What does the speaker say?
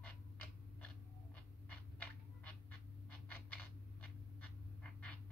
(no speech)